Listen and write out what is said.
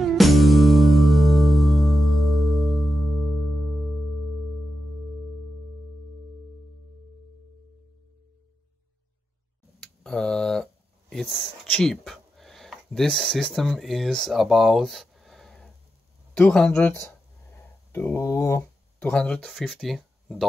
It's cheap. This system is about $200 to $250.